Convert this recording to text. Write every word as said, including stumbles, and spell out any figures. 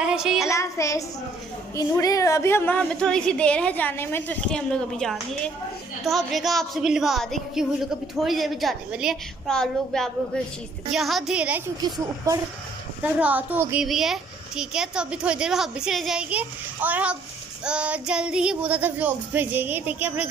अल्लाह हाफिज़। इन्होंने अभी हम हमें थोड़ी सी देर है जाने में, तो इसलिए हम लोग अभी जा नहीं रहे। तो हमने कहा आपसे मिलवा दें क्योंकि वो लोग अभी थोड़ी देर में जाने वाले हैं और आप लोग भी आप लोगों को एक चीज़ यहाँ देर है क्योंकि ऊपर तो रात हो गई हुई है, ठीक है। तो अभी थोड़ी देर में हम भी चले जाएंगे और हम जल्दी ही बहुत ज़्यादा व्लॉग्स भेजेंगे, ठीक है, अपने।